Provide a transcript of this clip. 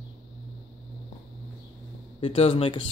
It does make a